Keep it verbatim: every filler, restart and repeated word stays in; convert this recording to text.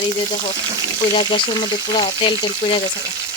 এই যে দেখো, পুরা গ্যাসের মধ্যে পুরা তেল টেল পড়ে গেছে।